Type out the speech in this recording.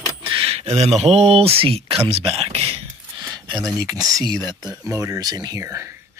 And then the whole seat comes back. And then you can see that the motor's in here.